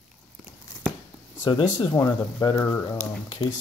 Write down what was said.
So this is one of the better case